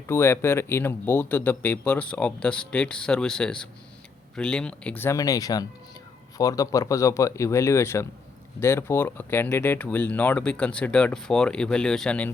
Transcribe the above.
To appear in both the papers of the State Services Prelim Examination for the purpose of evaluation. Therefore, a candidate will not be considered for evaluation in.